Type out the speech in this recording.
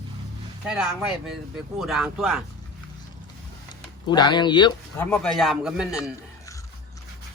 ใช้ด่างไว้ไปกู้ด่างตัว กูด่างยังเยอะ คำว่าพยายามก็แม่นอัน